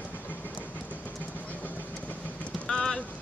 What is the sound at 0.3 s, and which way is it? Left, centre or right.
Train, left.